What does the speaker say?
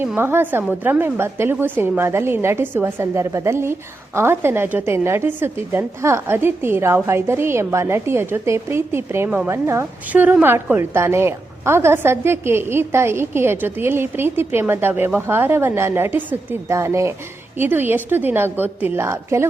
ಮಹಾಸಮುದ್ರಂ ಎಂಬ ತೆಲುಗು ಸಿನಿಮಾದಲ್ಲಿ ನಟಿಸುವ ಸಂದರ್ಭದಲ್ಲಿ ಆತನ ಜೊತೆ ನಟಿಸುತ್ತಿದ್ದಂತಹ ಅದಿತಿ ರಾವ್ ಹೈದರಿ ಎಂಬ ನಟಿಯ ಜೊತೆ ಪ್ರೀತಿ ಪ್ರೇಮವನ್ನ ಶುರು ಮಾಡ್ಕೊಳ್ತಾನೆ. ಆಗ ಸದ್ಯಕ್ಕೆ ಈತ ಈಕೆಯ ಜೊತೆಯಲ್ಲಿ ಪ್ರೀತಿ ಪ್ರೇಮದ ವ್ಯವಹಾರವನ್ನ ನಟಿಸುತ್ತಿದ್ದಾನೆ. ಇದು ಎಷ್ಟು ದಿನ ಗೊತ್ತಿಲ್ಲ. ಕೆಲವು.